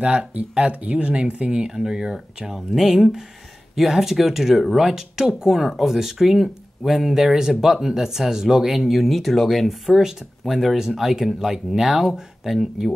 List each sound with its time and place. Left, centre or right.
0.0 s speech: right
1.7 s speech: centre